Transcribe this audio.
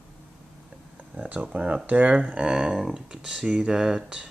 That's opening up there, and you can see that.